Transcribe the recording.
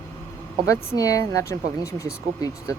Obecnie na czym powinniśmy się skupić, to